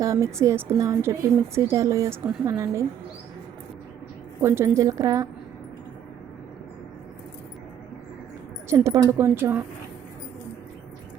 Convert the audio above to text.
Mixie వేసుకుందామని చెప్పి mixie జార్లో వేసుకుంటున్నానండి. కొంచెం జీలకర్ర, చింతపండు కొంచెం.